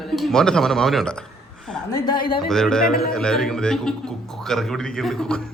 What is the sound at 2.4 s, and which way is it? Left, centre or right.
A woman's voice, centre.